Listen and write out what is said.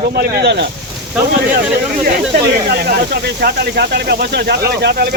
44 બીજાના 246 46 46 246 46.